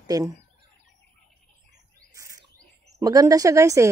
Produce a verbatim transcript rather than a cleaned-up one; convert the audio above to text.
Maganda siya guys eh.